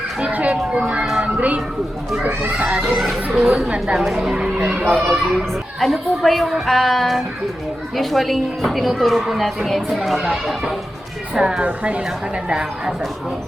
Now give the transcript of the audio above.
Teacher po ng grade 2 dito po sa ating school, Mandaman Elementary. Ano po ba yung usually tinuturo po natin ngayon sa mga bata? Sa kanilang kagandahang asal po.